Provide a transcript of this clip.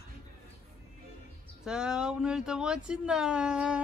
자, 오늘도 멋진 날.